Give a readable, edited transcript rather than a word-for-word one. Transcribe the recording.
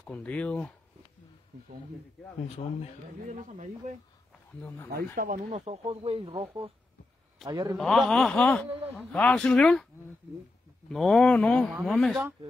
Escondido. Un zombie. Un zombie. ¿Dónde? Ahí estaban unos ojos, güey, rojos. Ahí arriba. Ah, ¿sí lo vieron? No, no, no mames.